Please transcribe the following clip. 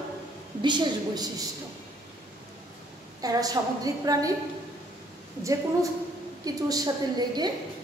বিশেষ বৈশিষ্ট্য। এরা সামুদ্রিক প্রাণী, যে কোনো কিছুর সাথে লেগে।